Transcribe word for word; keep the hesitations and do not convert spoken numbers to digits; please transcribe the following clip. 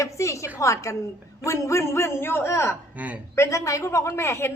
FC คิดฮอดกันวึนวึนวึนอยู่เออ เออ เป็นจังไหนคุณพ่อคุณแม่เห็น